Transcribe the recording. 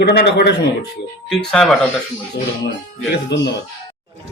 ঘটনাটা কয়টার সময় ঘটছিল? ঠিক 12:30টার সময়। ঠিক আছে, ধন্যবাদ।